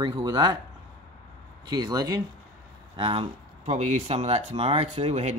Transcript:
Sprinkle with that. Cheers, legend. Probably use some of that tomorrow too. We're heading